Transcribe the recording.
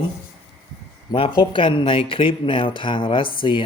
มาพบกันในคลิปแนวทางรัสเซีย